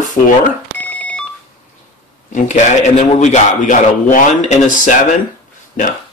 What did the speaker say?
4. Okay, and then what do we got? We got a 1 and a 7. No.